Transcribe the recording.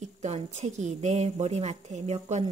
읽던 책이 내 머리맡에 몇 권.